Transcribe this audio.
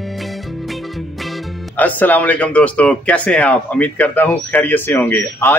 अस्सलाम वालेकुम दोस्तों, कैसे हैं आप? उम्मीद करता हूँ खैरियत से होंगे। आज।